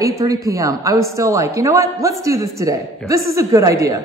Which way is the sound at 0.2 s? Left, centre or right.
Centre.